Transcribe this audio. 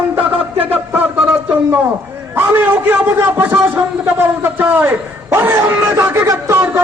ডাকাতকে গ্রেপ্তার করার জন্য। আমি উখিয়া উপজেলা প্রশাসনকে বলতে চাই, অবিলম্বে তাকে গ্রেপ্তার।